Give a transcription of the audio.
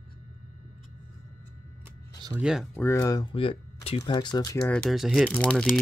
So yeah, we got two packs left here. There's a hit in one of these.